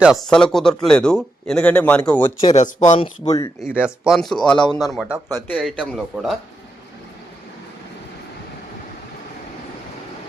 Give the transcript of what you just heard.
అస్సలు కుదరట్లేదు. ఎందుకంటే మనకి వచ్చే రెస్పాన్స్ అలా ఉందన్నమాట ప్రతి ఐటెంలో కూడా.